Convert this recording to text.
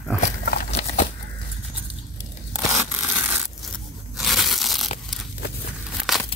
เอา